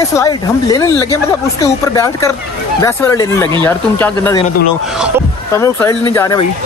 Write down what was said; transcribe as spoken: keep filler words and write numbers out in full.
Slide हम लेने लगे, मतलब उसके ऊपर बैठ कर वैसे वाला लेने लगे। यार तुम क्या गंदा देना तुम लोग। तो हम लोग स्लाइड लेने जा रहे हैं भाई।